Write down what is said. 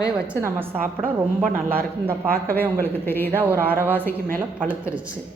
வச்சு நம்ம சாப்பிட ரொம்ப நல்லாயிருக்கும். இந்த பார்க்கவே உங்களுக்கு தெரியுதா, ஒரு அரைவாசிக்கு மேலே பழுத்துருச்சு.